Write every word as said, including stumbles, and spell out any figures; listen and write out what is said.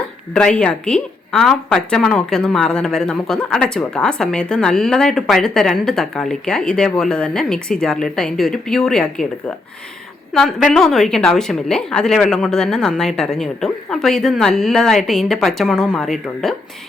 Dry ആക്കി ആ പച്ചമണമൊക്കെ ഒന്ന് മാറുന്നതിന് വരെ നമുക്കൊന്ന് അടച്ചു വെക്കാം. ആ സമയത്ത് നല്ലതായിട്ട് പഴുത്ത രണ്ട് തക്കാളിക്ക ഇതേപോലെ തന്നെ മിക്സി ജാറിലിട്ട് അതിന്റെ ഒരു പ്യൂറി ആക്കി എടുക്കുക. വെള്ളമൊന്നും ഒഴിക്കേണ്ട ആവശ്യമില്ലേ, അതിലെ വെള്ളം കൊണ്ട് തന്നെ നന്നായിട്ട് അരഞ്ഞു കിട്ടും. അപ്പോൾ ഇത് നല്ലതായിട്ട് ഇതിന്റെ പച്ചമണവും മാറിയിട്ടുണ്ട്.